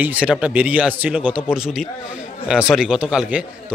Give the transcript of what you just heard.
এই সেট আপটা বেরিয়ে আসছিল গত পরশু দিন, সরি গতকালকে। তো।